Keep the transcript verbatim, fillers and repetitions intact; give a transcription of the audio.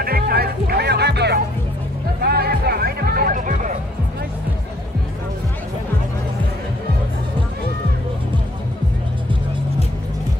Quer rüber. Da ist er, eine Minute rüber.